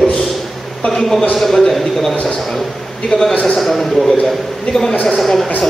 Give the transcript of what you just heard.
Pag lumabas ka ba dyan, hindi ka ba nasasakal? Hindi ka ba nasasakal ng droga dyan? Hindi ka ba nasasakal ng kasalanan?